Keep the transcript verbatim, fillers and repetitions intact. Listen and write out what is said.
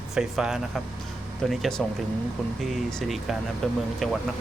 ไฟฟ้านะครับ ตัวนี้จะส่งถึงคุณพี่สิริการอำเภอเมืองจังหวัดนคร